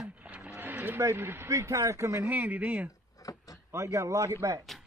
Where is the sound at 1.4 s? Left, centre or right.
Right.